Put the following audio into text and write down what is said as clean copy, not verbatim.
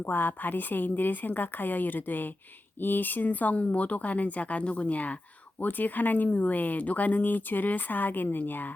바리새인들이 생각하여 이르되 이 신성 모독하는 자가 누구냐? 오직 하나님 외에 누가 능히 죄를 사하겠느냐?